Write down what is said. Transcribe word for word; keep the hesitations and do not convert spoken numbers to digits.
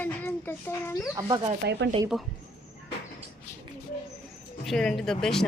అబ్బా, పైప్ అంటే అయిపో. చూడండి, దొబ్బేసిన.